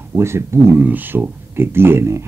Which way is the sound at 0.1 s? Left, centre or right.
Right.